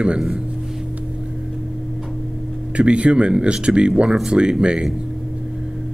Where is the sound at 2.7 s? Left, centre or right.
Right.